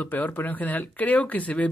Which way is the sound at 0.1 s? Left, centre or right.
Left.